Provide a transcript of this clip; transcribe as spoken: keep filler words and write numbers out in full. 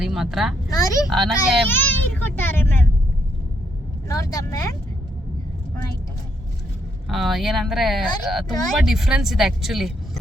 ಮಾತ್ರ. ನೋಡಿ. ಆ, ನಂಗೆ ಕೊಟ್ಟಾರೆ ಮ್ಯಾಮ್, ನೋಡ್ದ ಮ್ಯಾಮ್? ಆಯ್ತು. ಆ, ಏನಂದ್ರೆ ಆ, ತುಂಬಾ ಡಿಫ್ರೆನ್ಸ್ ಇದೆ ಆಕ್ಚುಲಿ.